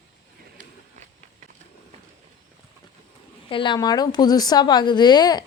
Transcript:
எல்லா மாடும் புதுசாக பார்க்குது.